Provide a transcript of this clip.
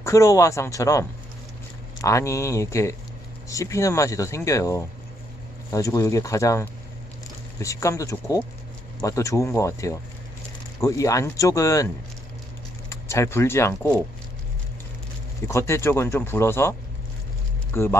크로와상처럼 안이 이렇게 씹히는 맛이 더 생겨요. 그래가지고 이게 가장 식감도 좋고 맛도 좋은 것 같아요. 이 안쪽은 잘 불지 않고 이 겉에 쪽은 좀 불어서 그